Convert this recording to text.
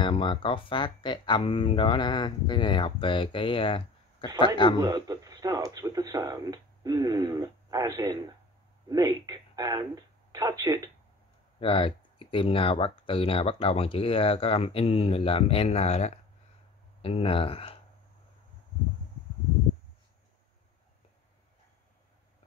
Mà có phát cái âm đó đó, cái này học về cái cách phát âm. Find a word that starts with the sound m, as in make and touch it. Rồi tìm nào bắt từ nào bắt đầu bằng chữ có âm n là âm n đó, n.